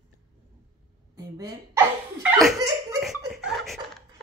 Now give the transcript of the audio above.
Amen.